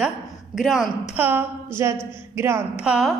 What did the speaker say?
Grandpa جد، grandpa.